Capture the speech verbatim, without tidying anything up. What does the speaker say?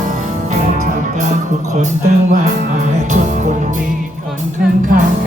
ท่ามกลางผู้คนตั้งมากมายทุกคนมีคนข้างๆ